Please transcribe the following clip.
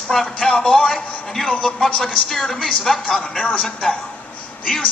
Private Cowboy, and you don't look much like a steer to me, so that kind of narrows it down. Do you